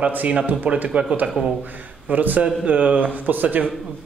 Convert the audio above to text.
Vrací na tu politiku jako takovou. V podstatě.